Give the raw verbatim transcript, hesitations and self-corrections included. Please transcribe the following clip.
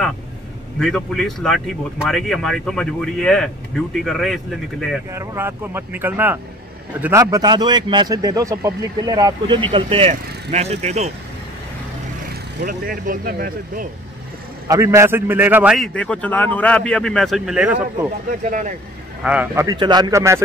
नहीं तो पुलिस लाठी बहुत मारेगी। हमारी तो मजबूरी है, ड्यूटी कर रहे हैं इसलिए निकले हैं। कह रहा हूँ रात को मत निकलना। जनाब बता दो, एक मैसेज दे दो सब पब्लिक के लिए, रात को जो निकलते हैं मैसेज दे दो, थोड़ा तेज बोलना, मैसेज दो। अभी मैसेज मिलेगा भाई, देखो चलान हो रहा है अभी, अभी मैसेज मिलेगा सबको। हाँ अभी चलान का मैसेज।